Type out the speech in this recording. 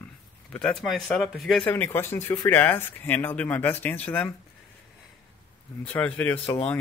But that's my setup. If you guys have any questions, feel free to ask, and I'll do my best to answer them. I'm sorry this video is so long.